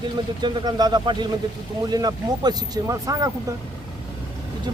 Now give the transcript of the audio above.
म्हणजे चंद्रकांत दादा पाटील म्हणजे मुलींना मोफत शिक्षण, मला सांगा कुठं? तिची.